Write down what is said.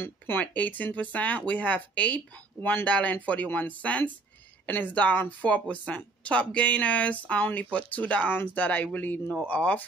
0.18%. We have APE, $1.41, and it's down 4%. Top gainers, I only put two downs that I really know of.